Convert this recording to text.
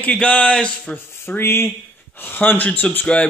Thank you guys for 300 subscribers.